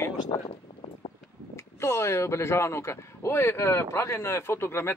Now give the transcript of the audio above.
Ovo šta je? To je obeležavano. Ovo je pravljeno je fotogrametar.